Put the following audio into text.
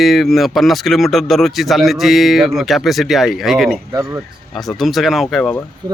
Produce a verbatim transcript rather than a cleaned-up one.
न- पन्नास किलोमीटर दररोजची चालण्याची कॅपॅसिटी आहे, आहे की नाही? दररोज. असं. तुमचं काय नाव काय बाबा?